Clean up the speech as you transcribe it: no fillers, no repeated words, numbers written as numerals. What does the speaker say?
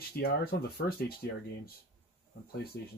HDR. It's one of the first HDR games on PlayStation.